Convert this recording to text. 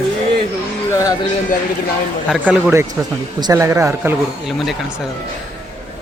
Arakalagudu express ನೋಡಿ, ಕುಶಾಲನಗರ ಅರಕಲಗೂಡು ಇಲ್ಲಿ ಮುಂದೆ ಕಾಣಿಸ್ತಾ ಇರೋದು.